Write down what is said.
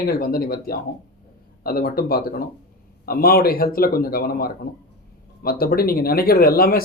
வந்து நிவர்த்தி ஆகும். அதை மட்டும் பார்த்துக்கணும். அம்மாவுடைய ஹெல்த்தில் கொஞ்சம் கவனமாக இருக்கணும். மற்றபடி நீங்கள் நினைக்கிறது எல்லாமே.